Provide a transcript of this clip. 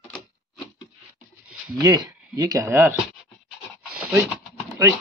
ये क्या है यार?